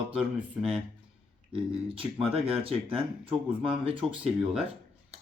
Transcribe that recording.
Dolapların üstüne çıkmada gerçekten çok uzman ve çok seviyorlar.